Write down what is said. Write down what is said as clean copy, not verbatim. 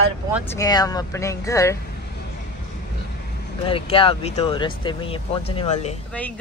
पहुंच गए हम अपने घर। घर क्या, अभी तो रास्ते में ही पहुंचने वाले हैं भाई।